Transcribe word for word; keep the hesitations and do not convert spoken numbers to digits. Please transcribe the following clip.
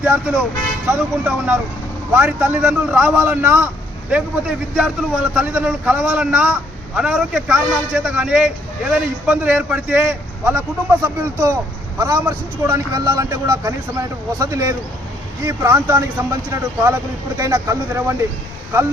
విద్యార్థులు చదువుకుంటూ ఉన్నారు. వారి తల్లిదండ్రులు రావాలన్నా, లేకపోతే విద్యార్థులు వాళ్ళ తల్లిదండ్రులు కలవాలన్నా, అనారోగ్య కారణాల చేత కానీ ఏదైనా ఇబ్బందులు ఏర్పడితే వాళ్ళ కుటుంబ సభ్యులతో పరామర్శించుకోవడానికి వెళ్ళాలంటే కూడా కనీసమైన వసతి లేదు. ఈ ప్రాంతానికి సంబంధించిన పాలకులు ఇప్పటికైనా కళ్ళు తెరవండి. కళ్ళు.